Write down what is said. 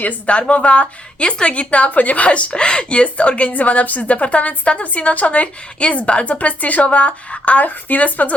Jest darmowa, jest legitna, ponieważ jest organizowana przez Departament Stanów Zjednoczonych, jest bardzo prestiżowa, a chwile spędzone